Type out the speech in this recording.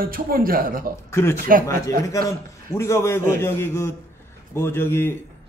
초본자 알아. 그렇죠, 맞아요. 그러니까는 우리가 왜 그 저기 그 뭐 저기.